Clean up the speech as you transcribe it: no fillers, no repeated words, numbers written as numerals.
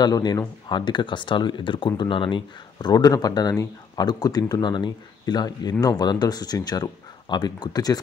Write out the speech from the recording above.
నేను ఆర్థిక కష్టాలు ఎదుర్కొంటున్నానని, రోడ్డున పడ్డానని, అడుక్కు తింటున్నానని ఇలా ఎన్నో వదంతులు సృష్టించారు. అవి గుర్తు.